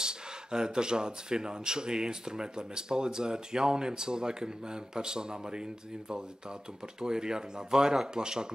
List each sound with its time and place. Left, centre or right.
0.0 s speech: centre